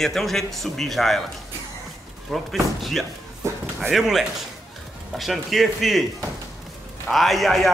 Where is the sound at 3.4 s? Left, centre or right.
Right.